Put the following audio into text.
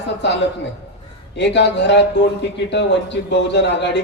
असं चालत नाही. एका घरात दोन तिकीट वंचित बहुजन आघाडी.